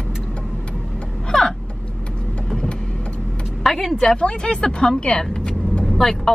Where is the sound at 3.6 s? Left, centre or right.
Centre.